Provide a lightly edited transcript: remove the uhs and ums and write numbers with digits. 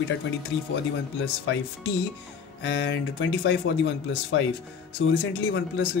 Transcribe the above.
Beta 23 for the OnePlus 5T and 25 for the OnePlus 5. So recently OnePlus